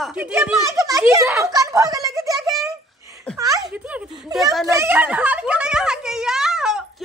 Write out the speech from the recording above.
के माय के माय के दुकान भ गेलै के देखे। आय देखा। के हाल के यहाँ के या।